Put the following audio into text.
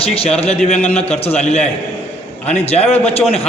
नाशिक शहरातल्या दिव्यांगांना खर्च झालेले आहे. आणि ज्यावेळी बच्चूभाऊंनी हा